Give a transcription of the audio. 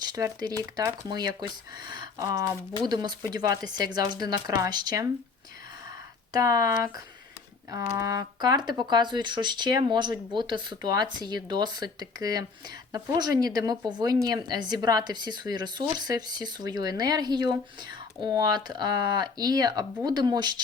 Четвертий рік, так, ми якось будемо сподіватися, як завжди, на краще. Так, карти показують, що ще можуть бути ситуації досить таки напружені, де ми повинні зібрати всі свої ресурси, всі свою енергію. От, і будемо ще.